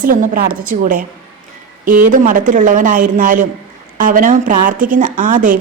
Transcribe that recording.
മനസ്സിലൊന്ന് പ്രാർത്ഥിച്ചുകൂടെ? ഏത് മതത്തിലുള്ളവനായിരുന്നാലും അവനവൻ പ്രാർത്ഥിക്കുന്ന ആ ദൈവ.